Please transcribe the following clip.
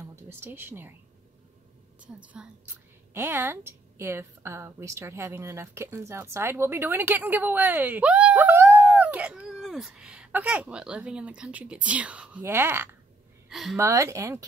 And we'll do a stationery. Sounds fun. And if we start having enough kittens outside, we'll be doing a kitten giveaway. Woo! Woohoo! Kittens! Okay. What living in the country gets you. Yeah. Mud and